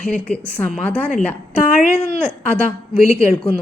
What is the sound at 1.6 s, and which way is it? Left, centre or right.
Speech, left.